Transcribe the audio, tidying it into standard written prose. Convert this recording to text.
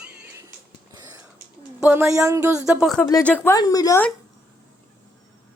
Bana yan gözle bakabilecek var mı lan?